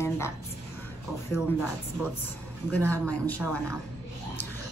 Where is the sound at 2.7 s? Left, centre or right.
Centre.